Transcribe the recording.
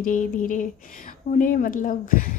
धीरे धीरे उन्हें मतलब।